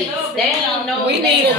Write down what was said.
They ain't no. We need a